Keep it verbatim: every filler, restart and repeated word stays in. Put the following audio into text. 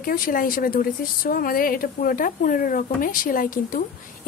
কেউ সেলাই হিসেবে ধরেছি। সো আমাদের এটা পুরোটা পনেরো রকমের সেলাই কিন্তু।